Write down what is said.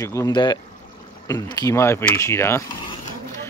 Kumde kima pe isi da.